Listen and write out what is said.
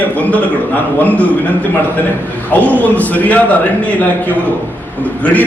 ಗೊಂದಲಗಳು. ನಾನು ಒಂದು ವಿನಂತಿ ಮಾಡ್ತೇನೆ, ಅವರು ಒಂದು ಸರಿಯಾದ ಅರಣ್ಯ ಇಲಾಖೆಯವರು ಒಂದು ಗಡಿ.